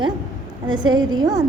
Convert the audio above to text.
அந்த செய்தியும்.